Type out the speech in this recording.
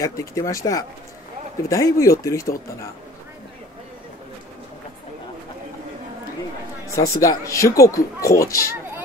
やってきてました。でもだいぶ寄ってる人おったな。さすが四国高知。